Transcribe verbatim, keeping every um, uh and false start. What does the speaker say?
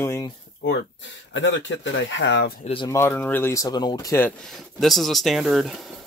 Or another kit that I have. It is a modern release of an old kit. This is a standard.